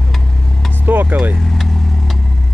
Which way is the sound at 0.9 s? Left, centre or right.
Right.